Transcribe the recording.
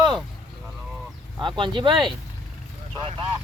હા કોંજીભાઈ.